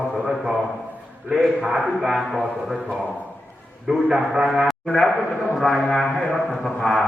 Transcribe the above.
สทช เลขาธิการกสทช ดูจากรายงานแล้วก็จะต้องรายงานให้รัฐสภา